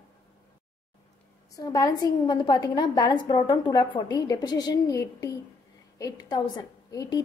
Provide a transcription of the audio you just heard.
So balancing வந்து பார்த்தீங்கன்னா balance brought down 2,40,000, depreciation 88,000, 80.